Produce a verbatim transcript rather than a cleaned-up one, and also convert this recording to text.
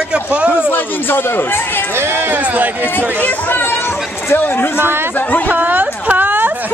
Whose leggings are those? Yeah. Whose leggings are those? Dylan, whose ring is that? Who Pose, pose.